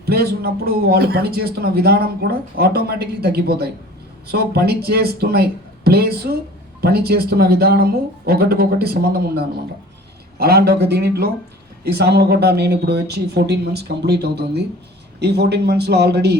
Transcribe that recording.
Place ఉన్నప్పుడు వాళ్ళు పని చేస్తున్న విధానం కూడా ఆటోమేటిక్లీ తగ్గిపోతాయి. సో పని చేస్తున్న ప్లేసు, పని చేస్తున్న విధానము ఒకటికొకటి సంబంధం ఉందన్నమాట. అలాంటి ఒక దీనిట్లో ఈ సామర్లకోట నేను ఇప్పుడు వచ్చి 14 months complete అవుతుంది. ఈ 14 monthsలో ఆల్రెడీ.